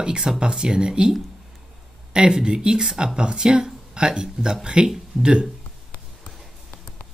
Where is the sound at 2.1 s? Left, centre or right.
Centre.